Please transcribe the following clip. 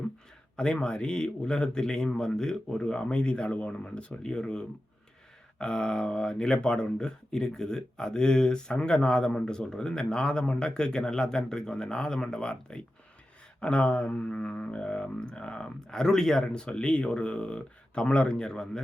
அதே மாதிரி உலகத்திலேயும் வந்து ஒரு அமைதி தழுவணும்னு சொல்லி ஒரு நிலைப்பாடு ஒன்று இருக்குது. அது சங்கநாதம் என்று சொல்கிறது. இந்த நாதமண்டா கேட்க நல்லா தான் இருக்கும் அந்த நாதமண்ட வார்த்தை. ஆனால் அருளியார்ன்னு சொல்லி ஒரு தமிழறிஞர் வந்து